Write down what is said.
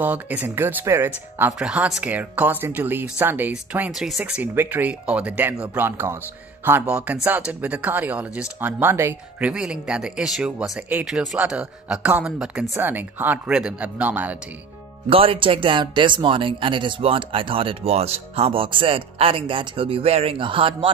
Harbaugh is in good spirits after a heart scare caused him to leave Sunday's 23-16 victory over the Denver Broncos. Harbaugh consulted with a cardiologist on Monday, revealing that the issue was an atrial flutter, a common but concerning heart rhythm abnormality. "Got it checked out this morning and it is what I thought it was," Harbaugh said, adding that he'll be wearing a heart monitor.